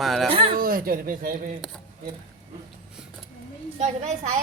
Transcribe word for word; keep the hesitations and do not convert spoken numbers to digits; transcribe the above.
มาแล้ว โอ้ยเจ้าจะไปใส่ไปเฮ็ด เจ้าจะไปใส่